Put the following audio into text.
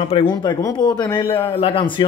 Pregunta de cómo puedo tener la canción.